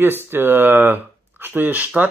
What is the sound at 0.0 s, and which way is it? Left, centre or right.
Speech, right.